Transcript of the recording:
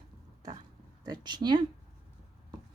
Statecznie.